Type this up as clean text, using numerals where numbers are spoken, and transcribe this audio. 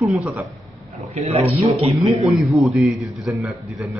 Tout le monde s'en tape. Alors, quelle est l'action qui est nous, au niveau des animateurs.